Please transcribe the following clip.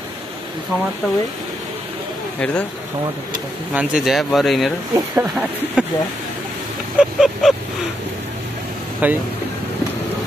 समात त उयो। हेर त मान्छे झ्याप भएर हिँडेर। खै।